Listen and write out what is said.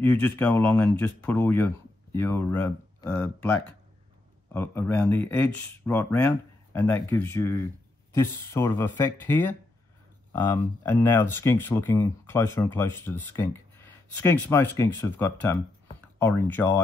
You just go along and just put all your black around the edge, right round, and that gives you this sort of effect here. And now the skink's looking closer and closer to the skink. Skinks, most skinks have got orange eyes.